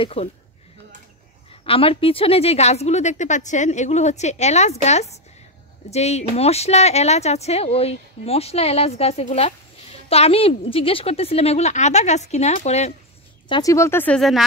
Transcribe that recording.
দেখুন আমার পিছনে যে গাছগুলো দেখতে পাচ্ছেন এগুলো হচ্ছে এলাচ গাছ, যেই মশলা এলাচ আছে ওই মশলা এলাচ গাছ এগুলা। তো আমি জিজ্ঞেস করতেছিলাম এগুলো আদা গাছ কিনা, পরে চাচি বলতেছে যে না।